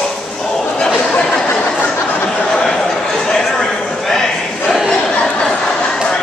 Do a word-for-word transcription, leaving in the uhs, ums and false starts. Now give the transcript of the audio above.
Oh. He's entering with a bang. He's ready. All right.